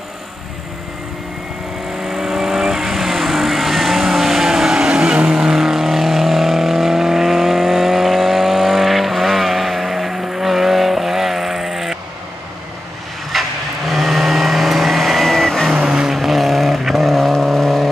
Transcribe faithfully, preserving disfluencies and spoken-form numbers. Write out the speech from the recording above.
(no speech)